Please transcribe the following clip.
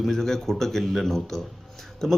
तुम्ही जर काही खोटं केलेलं नव्हतं, तर मग.